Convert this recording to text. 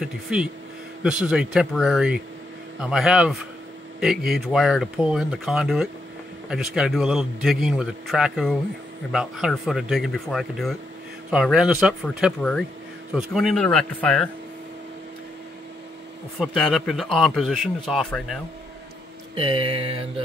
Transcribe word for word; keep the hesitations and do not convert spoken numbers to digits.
fifty feet. This is a temporary, um, I have eight gauge wire to pull in the conduit. I just gotta do a little digging with a traco, about a hundred foot of digging before I can do it. So I ran this up for temporary. So it's going into the rectifier. We'll flip that up into on position. It's off right now. And, uh,